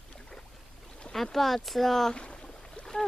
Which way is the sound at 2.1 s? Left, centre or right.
Left.